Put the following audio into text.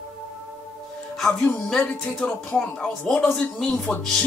Have you meditated upon what does it mean for Jesus?